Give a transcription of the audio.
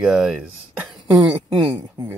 Guys.